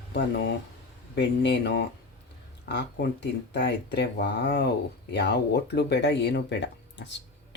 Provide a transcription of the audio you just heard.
ತುಪ್ಪನೋ ಬೆಣ್ಣೆನೋ ಹಾಕ್ಕೊಂಡು ತಿಂತಾ ಇದ್ದರೆ ವಾವ್, ಯಾವ ಹೋಟ್ಲು ಬೇಡ, ಏನೂ ಬೇಡ, ಅಷ್ಟು.